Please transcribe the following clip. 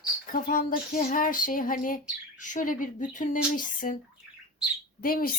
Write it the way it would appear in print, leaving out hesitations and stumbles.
Kafandaki her şeyi hani şöyle bir bütünlemişsin. Demişsin.